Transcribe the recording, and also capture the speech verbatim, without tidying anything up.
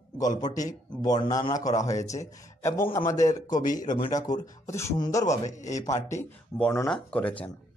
গল্পটি বর্ণনা করা হয়েছে এবং আমাদের কবি রবীন্দ্র ঠাকুর অতি সুন্দরভাবে এই পাঠটি বর্ণনা করেছেন।